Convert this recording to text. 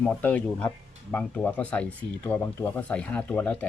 มอเตอร์อยู่นะครับ บางตัวก็ใส่ 4 ตัวบางตัวก็ใส่ 5 ตัวแล้วแต่